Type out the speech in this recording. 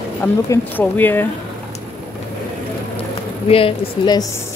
I'm looking for where it's less.